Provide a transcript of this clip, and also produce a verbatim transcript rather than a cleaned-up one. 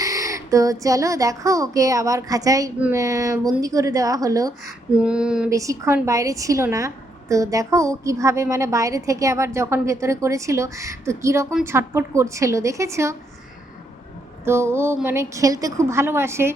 তো চলো দেখো, ওকে আবার খাঁচায় বন্দি করে দেওয়া হলো, বেশিক্ষণ বাইরে ছিল না। তো দেখো ও কীভাবে মানে বাইরে থেকে আবার যখন ভেতরে করেছিল তো কীরকম ছটফট করছিল দেখেছো। তো ও মানে খেলতে খুব ভালোবাসে।